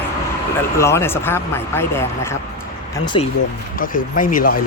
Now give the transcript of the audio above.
ล้อในสภาพใหม่ป้ายแดงนะครับ ทั้ง 4 วงก็คือไม่มีรอยเลย